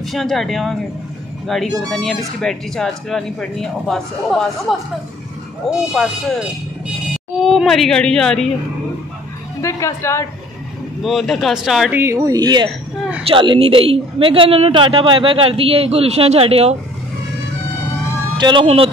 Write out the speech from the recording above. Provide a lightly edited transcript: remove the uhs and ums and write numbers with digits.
छੱਡ आवांगे गाड़ी को, पता नहीं अब इसकी बैटरी चार्ज करवानी पड़नी है। ओ बस, ओ बस, ओ बस, ओ हमारी गाड़ी जा रही है। धक्का स्टार्ट, वो धक्का स्टार्ट ही हुई है, चल नहीं रही। मैं कहा इन्होंने tata bye bye कर दी है, गुलशन छੱਡ आओ। चलो हुण।